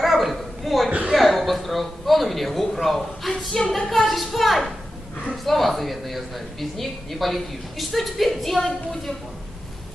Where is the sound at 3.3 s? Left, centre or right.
Centre.